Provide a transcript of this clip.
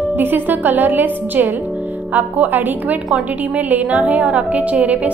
This is the colourless gel. आपको adequate quantity में लेना है और आपके चेहरे पे।